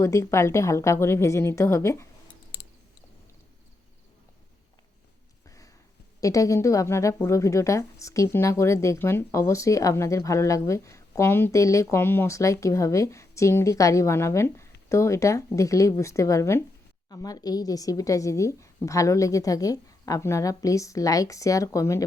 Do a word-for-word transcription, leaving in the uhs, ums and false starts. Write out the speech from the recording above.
ওদিক পাল্টে হালকা করে ভেজে নিতে হবে। এটা কিন্তু আপনারা পুরো ভিডিওটা স্কিপ না করে দেখবেন, অবশ্যই আপনাদের ভালো লাগবে। কম তেলে কম মশলায় কীভাবে চিংড়ি কারি বানাবেন তো এটা দেখলেই বুঝতে পারবেন। আমার এই রেসিপিটা যদি ভালো লেগে থাকে আপনারা please like, share, comment.